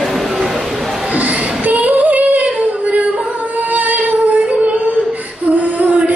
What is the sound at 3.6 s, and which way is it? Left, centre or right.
Music, right.